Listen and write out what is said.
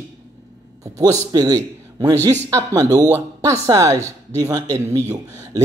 Pou pwospere. Mwen jis ap mande w pasaj devan ènmi yo.